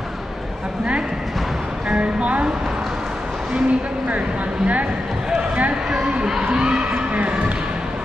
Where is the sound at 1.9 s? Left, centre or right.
Right.